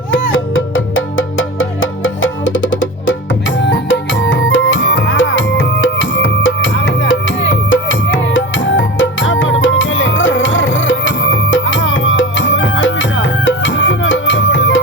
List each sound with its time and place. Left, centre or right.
0.1 s music: left